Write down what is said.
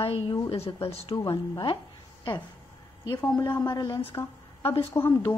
U is equals to 1 by F। ये formula हमारा lens का। अब इसको हम दो